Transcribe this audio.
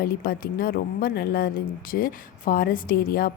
வழி பார்த்திங்கன்னா ரொம்ப நல்லா இருந்துச்சு. Forest area.